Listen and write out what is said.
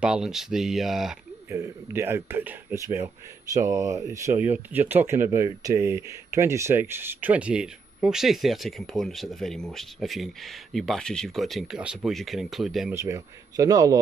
Balance the output as well. So you're talking about 26, 28, we'll say 30 components at the very most. If your batteries you've got to, I suppose you can include them as well. So not a lot.